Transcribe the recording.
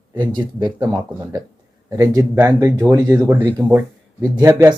രഞ്ജിത്ത് വ്യക്തമാക്കുന്നുണ്ട്. രഞ്ജിത്ത് ബാങ്കിൽ ജോലി ചെയ്തുകൊണ്ടിരിക്കുമ്പോൾ വിദ്യാഭ്യാസ